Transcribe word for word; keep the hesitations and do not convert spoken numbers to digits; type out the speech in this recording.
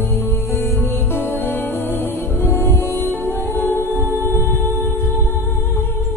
玫瑰，玫瑰。